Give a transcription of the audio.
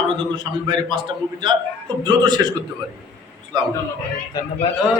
আমরা যেন শামীম ভাইয়ের 5টা মুভিটা খুব দ্রুত শেষ করতে পারি। আসসালামু আলাইকুম। ধন্যবাদ।